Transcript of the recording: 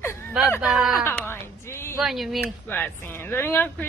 Baba. Wangi. Gwanyumye. Basinze olinga.